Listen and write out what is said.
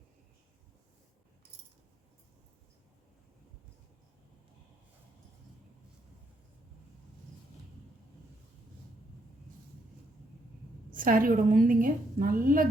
சாரியோட முந்திங்க நல்ல.